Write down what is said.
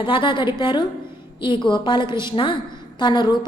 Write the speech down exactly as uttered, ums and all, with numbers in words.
సరదాగా గడిపారు. ఈ గోపాలకృష్ణ తన రూప.